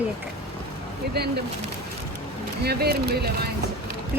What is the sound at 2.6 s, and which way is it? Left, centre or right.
Speech, right.